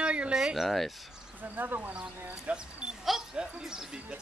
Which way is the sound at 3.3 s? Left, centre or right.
Centre.